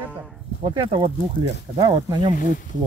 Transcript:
Вот это вот двухлетка, да, вот на нем будет плод.